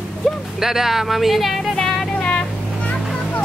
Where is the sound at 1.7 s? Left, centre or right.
Centre.